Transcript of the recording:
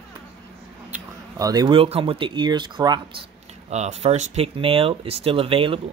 They will come with the ears cropped. First pick male is still available.